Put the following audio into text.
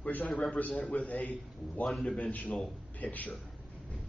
which I represent with a one-dimensional picture.